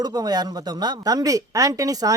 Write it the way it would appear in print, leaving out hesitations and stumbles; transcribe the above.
கொடுப்பவங்க யாருன்னு பார்த்தோம்னா தம்பி ஆண்டனி சாமி.